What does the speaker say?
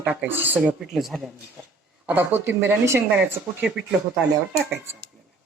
टाकायची सगळं पिठलं झाल्यानंतर. आता कोथिंबीर आणि शेंगदाण्याचं कूट हे पिठलं होत आल्यावर टाकायचं आपल्याला.